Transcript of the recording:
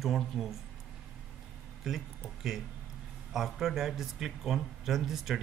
Don't move. Click OK. After that, just click on run this study.